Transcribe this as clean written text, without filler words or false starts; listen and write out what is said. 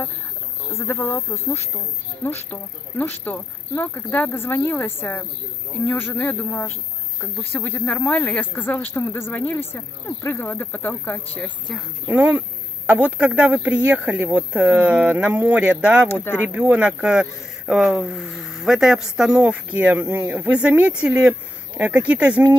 Задавала вопрос: ну что, ну что, ну что? Но когда дозвонилась, и мне уже, ну, я думала, как бы все будет нормально, я сказала, что мы дозвонились, ну, прыгала до потолка от счастья. Ну, а вот когда вы приехали вот на море, да, вот ребенок в этой обстановке, вы заметили какие-то изменения?